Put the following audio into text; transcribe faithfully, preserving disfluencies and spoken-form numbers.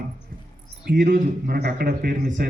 ఈరోజు మనకు అక్కడ పేరు మిస్ అయింది.